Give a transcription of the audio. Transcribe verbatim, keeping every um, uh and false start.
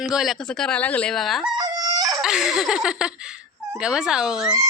गोल्या कसं करायला लागलंय बघा. ग बसाव.